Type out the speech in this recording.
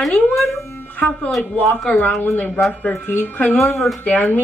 Anyone have to like walk around when they brush their teeth? Can you understand me?